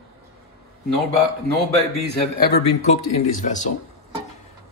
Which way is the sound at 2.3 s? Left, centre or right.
Left.